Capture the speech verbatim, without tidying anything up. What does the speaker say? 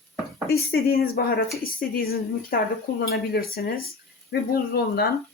İstediğiniz baharatı istediğiniz miktarda kullanabilirsiniz. Ve buzluğumdan.